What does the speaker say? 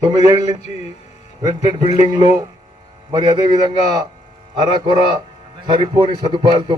9 ఏళ్ల నుంచి rented building లో మరి అదేవిధంగా అరాకొర సరిపోని సదుపాయాలతో.